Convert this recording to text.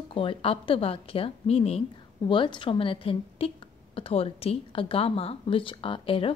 called Aptavakya, meaning words from an authentic authority, agama, which are error